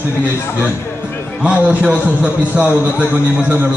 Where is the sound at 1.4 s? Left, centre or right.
Centre.